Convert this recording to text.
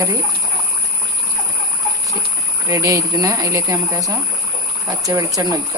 കറി ready ആയിരിക്കണം. അതിലേക്ക് നമുക്ക് ശേഷം പച്ച വെളിച്ചെണ്ണ ഒഴിക്കാം.